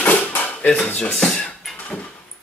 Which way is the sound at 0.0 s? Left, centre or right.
Left.